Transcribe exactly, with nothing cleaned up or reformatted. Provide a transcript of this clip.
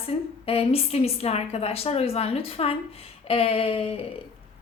E, misli misli arkadaşlar. O yüzden lütfen e,